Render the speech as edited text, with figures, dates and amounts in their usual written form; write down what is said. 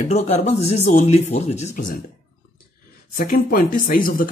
Hydrocarbons, this is the only force which is present. Second point is size of the